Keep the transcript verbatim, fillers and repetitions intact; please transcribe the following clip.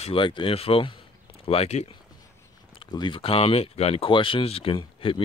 If you like the info, like it. Leave a comment. Got any questions, you can hit me.